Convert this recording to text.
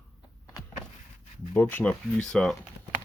Boczna plisa.